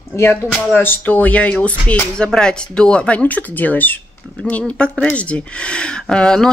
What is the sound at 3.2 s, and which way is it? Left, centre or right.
Speech, left.